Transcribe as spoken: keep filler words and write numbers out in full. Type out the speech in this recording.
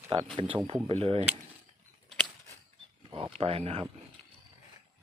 ตัดเป็นทรงพุ่มไปเลย ออกไปนะครับ